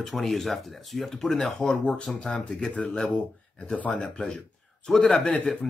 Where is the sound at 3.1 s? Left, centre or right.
Left.